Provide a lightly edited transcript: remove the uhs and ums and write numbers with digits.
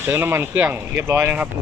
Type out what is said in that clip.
เติมน้ำมันเครื่องเรียบร้อยนะครับ